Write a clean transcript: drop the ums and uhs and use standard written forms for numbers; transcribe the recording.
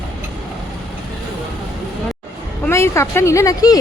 ওমা, এই কাপটা নিলে নাকি?